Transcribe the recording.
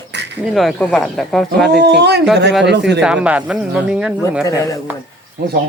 มี100กว่าบาทแล้วก็สิว่าได้ซื้อ โอ้ย ก็สิว่าได้ซื้อ3 บาทมันบ่มีเงินมันเหมือนแล้ว โอ้ยสอง